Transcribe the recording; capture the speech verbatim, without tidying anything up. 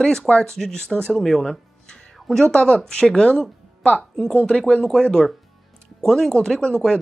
Três quartos de distância do meu, né? Um dia eu tava chegando, pá, encontrei com ele no corredor. Quando eu encontrei com ele no corredor,